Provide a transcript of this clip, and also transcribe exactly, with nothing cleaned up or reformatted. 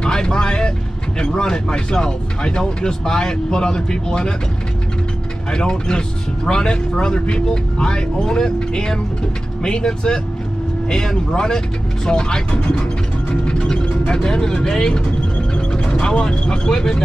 I buy it and run it myself. I don't just buy it and put other people in it. I don't just run it for other people. I own it and maintenance it and run it. So I, at the end of the day, I want equipment.